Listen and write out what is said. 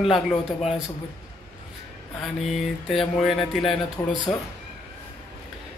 लागलं होतं बाळासोबत आणि त्याच्यामुळे ना तिला आहे ना थोडंसं.